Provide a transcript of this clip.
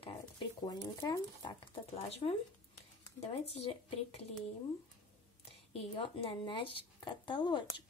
Такая вот прикольненькая. Так, это отлаживаем. Давайте же приклеим ее на наш каталожек.